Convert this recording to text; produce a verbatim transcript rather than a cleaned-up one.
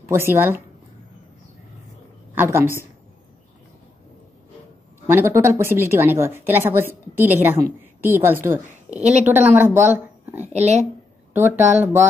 Possible outcomes भनेको total possibility भनेको त्यसलाई suppose T लेखिराखौँ। T equals to यसले total number of बल, यसले टोटल बल।